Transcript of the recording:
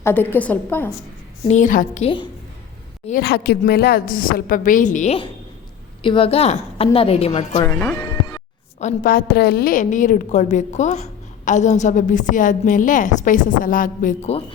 ಅದಕ್ಕೆ ಸ್ವಲ್ಪ ನೀರು ಹಾಕಿ, ನೀರು ಹಾಕಿದ ಮೇಲೆ ಅದು ಸ್ವಲ್ಪ ಬೇಯಲಿ. ಇವಾಗ ಅನ್ನ ರೆಡಿ ಮಾಡ್ಕೊಳ್ಳೋಣ. ಒಂದು ಪಾತ್ರೆಯಲ್ಲಿ ನೀರು ಇಟ್ಕೊಳ್ಬೇಕು. ಅದೊಂದು ಸ್ವಲ್ಪ ಬಿಸಿ ಆದಮೇಲೆ ಸ್ಪೈಸಸ್ ಎಲ್ಲ ಹಾಕಬೇಕು.